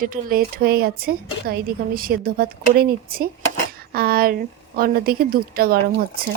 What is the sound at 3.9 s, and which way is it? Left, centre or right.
Speech, right.